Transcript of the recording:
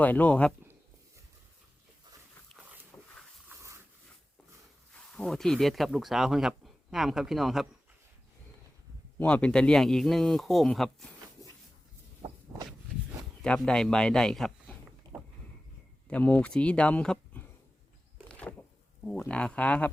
100 โลครับ โอ้ที่เด็ดครับลูกสาวคนครับงามครับพี่น้องครับ งัวเป็นตะเลี่ยงอีกหนึ่งโคมครับ จับได้ใบได้ครับ จมูกสีดำครับ โอ้หนาขาครับ